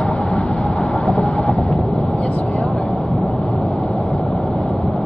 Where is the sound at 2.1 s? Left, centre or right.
Left.